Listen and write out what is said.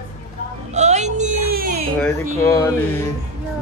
Oi, Nick! Oi, Nicole!